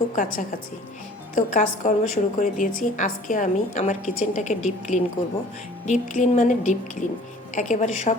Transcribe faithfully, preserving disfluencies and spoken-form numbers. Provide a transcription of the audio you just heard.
খুব কাছাকাছি। তো কাজকর্ম শুরু করে দিয়েছি। আজকে আমি আমার কিচেনটাকে ডিপ ক্লিন করব। ডিপ ক্লিন মানে ডিপ ক্লিন, একেবারে সব।